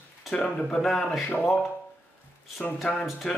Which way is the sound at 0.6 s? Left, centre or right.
Centre.